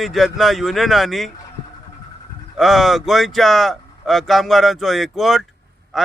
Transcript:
जेन्ना युनियनांनी गोंयच्या कामगारांचो एकवट.